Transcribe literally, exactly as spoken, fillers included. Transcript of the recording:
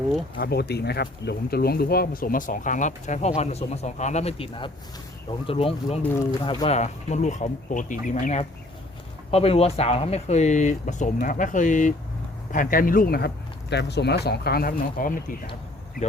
อ่าปกติไหมครับเดี๋ยวผมจะล้วงดูเพราะว่าผสมมาสองครั้งแล้วใช้พ่อพันธุ์ผสมมาสองครั้งแล้วไม่ติดนะครับเดี๋ยวผมจะล้วงล้วงดูนะครับ ว่ามดลูกเขาปกติดีไหมนะครับ เพราะเป็นวัวสาวนะครับไม่เคยผสมนะครับไม่เคย ผ่านการมีลูกนะครับ แต่ผสมมาแล้วสองครั้งนะครับน้องเขาก็ไม่ติดนะครับเดี๋ยว